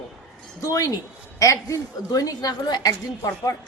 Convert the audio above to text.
দৈনিক একদিন, দৈনিক না হলেও একদিন পর পর।